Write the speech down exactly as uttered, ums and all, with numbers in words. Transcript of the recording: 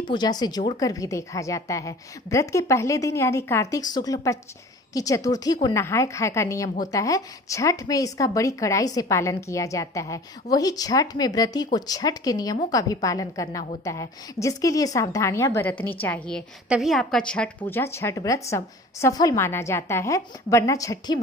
पूजा से जोड़कर भी देखा जाता है। व्रत के पहले दिन यानी कार्तिक शुक्ल पक्ष की चतुर्थी को नहाए खाए का नियम होता है। छठ में इसका बड़ी कड़ाई से पालन किया जाता है। वहीं छठ में व्रती को छठ के नियमों का भी पालन करना होता है, जिसके लिए सावधानियां बरतनी चाहिए, तभी आपका छठ पूजा, छठ व्रत सब सफल माना जाता है, वरना छठी।